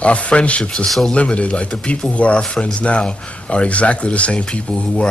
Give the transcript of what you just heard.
Our friendships are so limited. Like, the people who are our friends now are exactly the same people who were.